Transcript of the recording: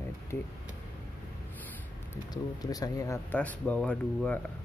Jadi itu tulisannya atas bawah dua.